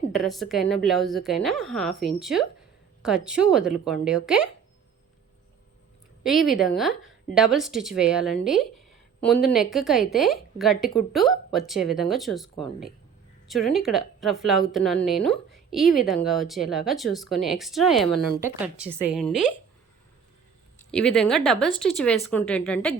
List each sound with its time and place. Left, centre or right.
0.1 s a woman's voice: centre
6.2 s a woman's voice: centre
20.9 s a woman's voice: centre